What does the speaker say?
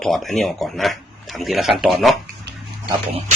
ถอดอันนี้ออกก่อนนะทำทีละขั้นตอนเนาะ ครับผม